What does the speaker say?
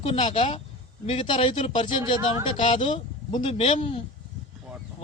కున్నాక మిగతా రైతులు పరిచయం చేద్దామంటే కాదు, ముందు మేము.